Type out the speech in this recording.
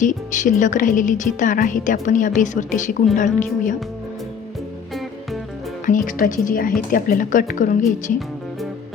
जी शिल्लक राहिलेली जी तार आहे ते आपण या बेसवरती अशी गुंडाळून घेऊया आणि एक्स्ट्राची जी आहे ती आपल्याला कट करून घ्यायची.